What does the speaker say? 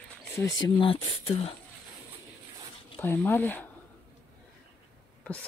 С 18-го поймали.